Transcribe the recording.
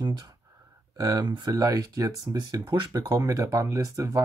Vielleicht jetzt ein bisschen Push bekommen mit der Bannliste.